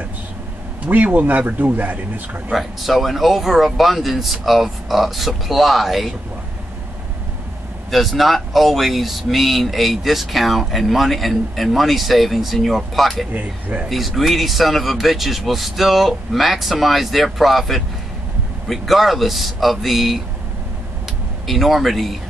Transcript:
We will never do that in this country. Right. So an overabundance of supply does not always mean a discount and money savings in your pocket. Exactly. These greedy son of a bitches will still maximize their profit regardless of the enormity.